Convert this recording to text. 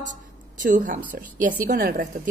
Two hamsters. Y así con el resto.